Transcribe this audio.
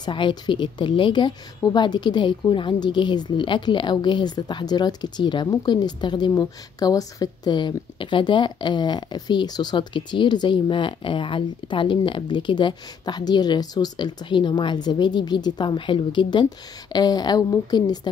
ساعات في التلاجة، وبعد كده هيكون عندي جاهز للأكل أو جاهز لتحضيرات كتيرة. ممكن نستخدمه كوصفة غداء في صوصات كتير زي ما اتعلمنا قبل كده تحضير صوص الطحينة مع الزبادي، بيدي طعم حلو جدا، أو ممكن نستخدمه.